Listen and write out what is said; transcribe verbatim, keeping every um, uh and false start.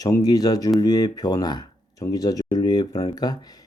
전기자 전류의 변화, 전기자 전류의 변화니까.